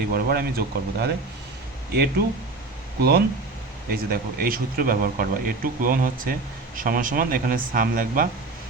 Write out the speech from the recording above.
বরাবর আমি যোগ করবো। তাহলে A2 colon, এই যে দেখো এই সূত্র ব্যবহার করবা, A2 colon হচ্ছে সমান সমান এখানে সাম লিখবা।